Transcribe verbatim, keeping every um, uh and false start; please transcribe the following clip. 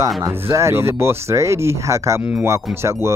Zari the Boss Lady akaamua kumchagua.